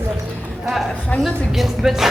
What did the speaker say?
I'm not a guest, but.